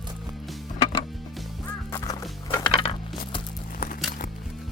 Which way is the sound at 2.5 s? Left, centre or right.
Left.